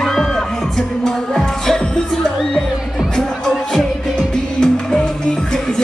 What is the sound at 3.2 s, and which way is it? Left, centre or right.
Music, centre.